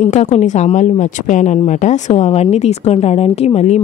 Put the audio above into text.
ఇంకా కొన్ని సామాన్లు మర్చిపోయాను అనమాట. సో అవన్నీ తీసుకొని రావడానికి మళ్ళీ.